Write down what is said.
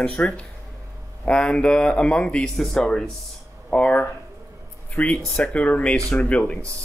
Century. And among these discoveries are three secular masonry buildings.